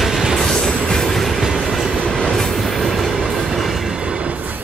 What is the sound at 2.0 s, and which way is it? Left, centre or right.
Train, centre.